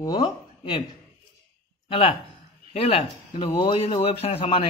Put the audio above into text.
OF ହେଲା, ହେଇଗଲା। କିନ୍ତୁ ଓ ଯଦି OF ସାଙ୍ଗେ ସମାନ।